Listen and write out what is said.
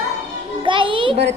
गाई. बरं.